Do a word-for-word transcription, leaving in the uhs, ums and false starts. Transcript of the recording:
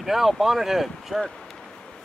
Now, bonnethead shark.